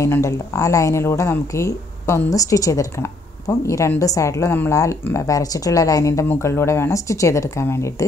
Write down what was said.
ഉണ്ടല്ലോ, ആ ലൈനിലൂടെ നമുക്ക് ഈ ഒന്ന് സ്റ്റിച്ച് ചെയ്തെടുക്കണം. അപ്പം ഈ രണ്ട് സൈഡിലും നമ്മൾ ആ വരച്ചിട്ടുള്ള ലൈനിന്റെ മുകളിലൂടെ വേണം സ്റ്റിച്ച് ചെയ്തെടുക്കാൻ വേണ്ടിയിട്ട്.